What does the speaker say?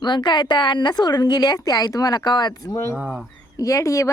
मग काय तर अण्णा सोडून गेली असती आई तुम्हाला कवाच. मग. हा. गेट ये.